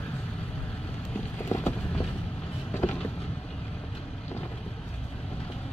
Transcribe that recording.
(no speech)